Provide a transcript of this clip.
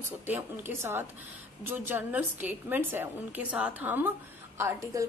होते हैं उनके साथ, जो जनरल स्टेटमेंट्स है उनके साथ हम आर्टिकल।